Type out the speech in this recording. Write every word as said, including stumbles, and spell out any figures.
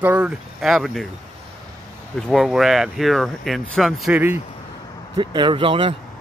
Third Avenue is where we're at here in Sun City, Arizona.